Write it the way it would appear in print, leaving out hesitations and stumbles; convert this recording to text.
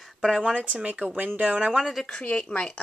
But I wanted to make a window, and I wanted to create my